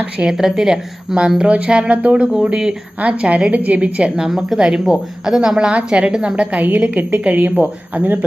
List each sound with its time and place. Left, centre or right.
0.3 s a woman's voice: centre
4.3 s a woman's voice: centre; by 8.2 s right